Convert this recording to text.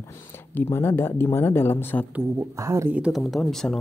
Dimana dalam satu hari itu teman-teman bisa